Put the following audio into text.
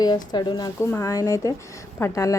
చేస్తాడు నాకు. మా ఆయన అయితే పటాలు.